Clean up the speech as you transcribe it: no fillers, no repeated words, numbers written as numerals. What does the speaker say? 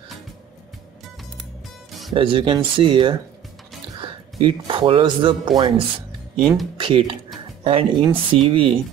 As you can see here, it follows the points in feet, and in CV.